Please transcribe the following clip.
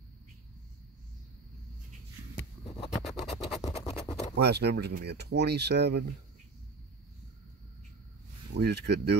Last number is going to be a 27. We just couldn't do